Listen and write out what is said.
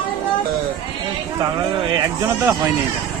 তাহলে একজনের তো হয়নি এটা।